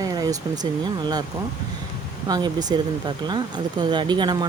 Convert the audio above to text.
Use பண்ணி செஞ்சிங்கன்னா நல்லாயிருக்கும். வாங்க எப்படி செய்கிறதுன்னு பார்க்கலாம். அதுக்கு ஒரு அடிகனமான.